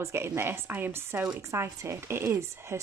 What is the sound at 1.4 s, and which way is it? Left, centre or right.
Speech, right.